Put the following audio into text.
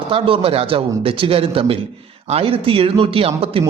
മാർത്താണ്ഡവർമ്മ രാജാവും ഡച്ചുകാരും തമ്മിൽ 1753.